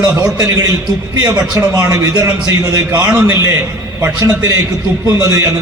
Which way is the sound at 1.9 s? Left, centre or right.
Right.